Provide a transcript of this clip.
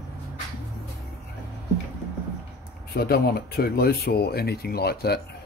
So I don't want it too loose or anything like that.